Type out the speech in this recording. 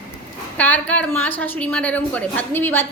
কার কার মা শাশুড়ি মার এরম করে, ভাত নিবি ভাত।